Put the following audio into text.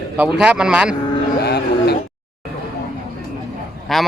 ขอบคุณครับมัน ครับ ๆ